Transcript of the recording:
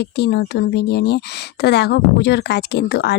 একটি নতুন ভিডিও নিয়ে। তো দেখো, পুজোর কাজ কিন্তু।